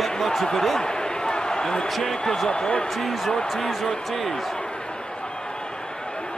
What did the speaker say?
Get much of it in. And the chant goes up, Ortiz, Ortiz, Ortiz.